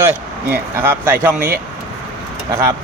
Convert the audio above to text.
เลยนี่นะครับ ใส่ช่องนี้ นะครับ